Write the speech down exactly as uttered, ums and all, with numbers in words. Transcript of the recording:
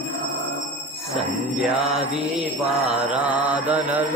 సంధ్యాదీపారాధనలో.